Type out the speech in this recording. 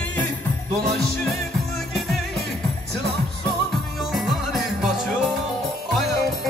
Dolaşıklı gideyim Trabzon'un yolları. Koçum. Aynen.